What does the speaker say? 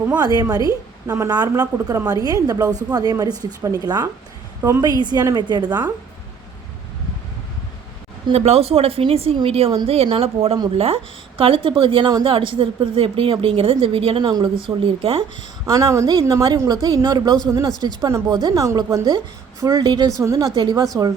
அதே மாதிரி நம்ம நார்மலாக கொடுக்குற மாதிரியே இந்த ப்ளவுஸுக்கும் அதே மாதிரி ஸ்டிச் பண்ணிக்கலாம். ரொம்ப ஈஸியான மெத்தேடு தான். இந்த ப்ளவுஸோட ஃபினிஷிங் வீடியோ வந்து என்னால் போட முடியல. கழுத்து பகுதியெல்லாம் வந்து அடிச்சு திருப்புறது எப்படி அப்படிங்கிறது இந்த வீடியோவில் நான் உங்களுக்கு சொல்லியிருக்கேன். ஆனால் வந்து இந்த மாதிரி உங்களுக்கு இன்னொரு ப்ளவுஸ் வந்து நான் ஸ்டிச் பண்ணும்போது நான் உங்களுக்கு வந்து ஃபுல் டீட்டெயில்ஸ் வந்து நான் தெளிவாக சொல்கிறேன்.